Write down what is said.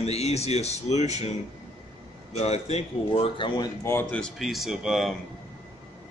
The easiest solution that I think will work, I went and bought this piece of